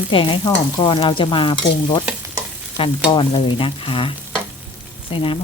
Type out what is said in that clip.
แกงให้หอมก่อนเราจะมาปรุงรส กันก่อนเลยนะคะ ใส่น้ำ